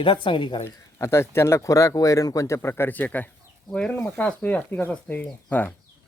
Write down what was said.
दात चांगली करायची. आता त्यांना खुराक वैरण कोणत्या प्रकारचे काय? वैरण मका असतोय, हत्तीकाच असतंय. हां.